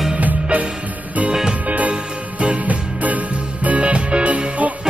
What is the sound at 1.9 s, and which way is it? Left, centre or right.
Music, right.